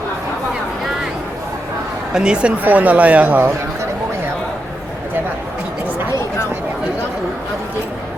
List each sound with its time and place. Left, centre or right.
2.1 s a woman's voice: centre
2.6 s speech: right